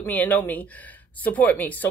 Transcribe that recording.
Me and know me, support me. So.